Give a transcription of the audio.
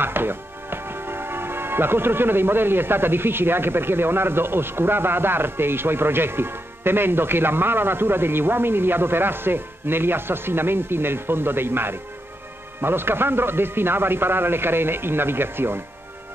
Acqueo. La costruzione dei modelli è stata difficile anche perché Leonardo oscurava ad arte i suoi progetti, temendo che la mala natura degli uomini li adoperasse negli assassinamenti nel fondo dei mari. Ma lo scafandro destinava a riparare le carene in navigazione.